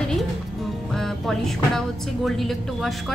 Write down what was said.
Polish করা হচ্ছে, gold electro wash করা।